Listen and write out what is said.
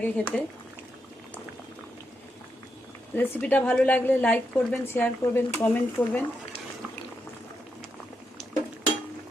খেতে। রেসিপিটা ভালো লাগলে লাইক করবেন, শেয়ার করবেন, কমেন্ট করবেন।